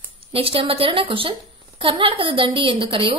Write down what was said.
next 82ನೇ question, ಕರ್ನಾಟಕದ ದಂಡಿ ಎಂದು ಕರೆಯುವ